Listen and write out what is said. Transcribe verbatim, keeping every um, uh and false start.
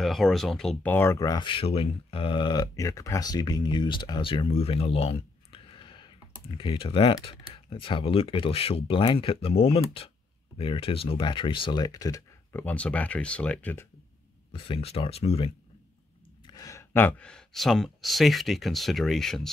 horizontal bar graph showing uh, your capacity being used as you're moving along. Okay, to that, let's have a look. It'll show blank at the moment. There it is, no battery selected. But once a battery is selected, the thing starts moving. Now, some safety considerations.